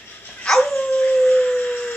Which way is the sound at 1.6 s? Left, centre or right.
Left.